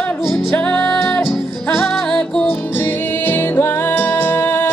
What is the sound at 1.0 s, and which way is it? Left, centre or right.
Music, centre.